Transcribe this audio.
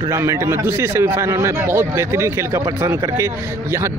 Tournament में दूसरी semifinal में बहुत बेहतरीन खेल का प्रदर्शन करके यहाँ।